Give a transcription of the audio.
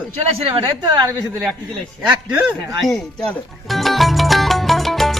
চলে আসি রে বেটা, এই তো আর বেশি দিলে একটু চলে আসছি। একটু। হ্যাঁ, আয়। চলো।